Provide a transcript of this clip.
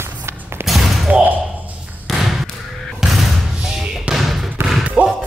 Oh. Shit. Oh.